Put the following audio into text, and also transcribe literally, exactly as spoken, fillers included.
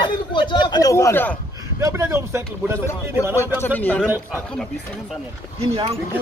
Nilikuwa chafu buda. Inabidi ndio msettle buda. Sasa nini maana Acha mimi niende. Kabisa. Hii ni yangu.